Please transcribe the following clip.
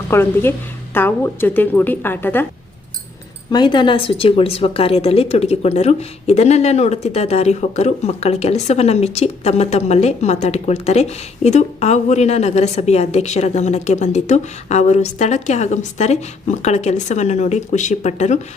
ಮಕ್ಕಳೊಂದಿಗೆ ತಾವು ಜೊತೆಗೂಡಿ ಆಟದ ಮೈದಾನ ಶುಚಿಗೊಳಿಸುವ ಕಾರ್ಯದಲ್ಲಿ ತೊಡಗಿಕೊಂಡರು. ಇದನ್ನೆಲ್ಲ ನೋಡುತ್ತಿದ್ದ ದಾರಿ ಹೋಕರು ಮಕ್ಕಳ ಕೆಲಸವನ್ನು ಮೆಚ್ಚಿ ತಮ್ಮ ತಮ್ಮಲ್ಲೇ ಮಾತಾಡಿಕೊಳ್ತಾರೆ. ಇದು ಆ ಊರಿನ ನಗರಸಭೆಯ ಅಧ್ಯಕ್ಷರ ಗಮನಕ್ಕೆ ಬಂದಿತ್ತು. ಅವರು ಸ್ಥಳಕ್ಕೆ ಆಗಮಿಸ್ತಾರೆ. ಮಕ್ಕಳ ಕೆಲಸವನ್ನು ನೋಡಿ ಖುಷಿಪಟ್ಟರು.